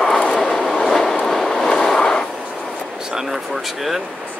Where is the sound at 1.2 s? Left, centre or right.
Centre.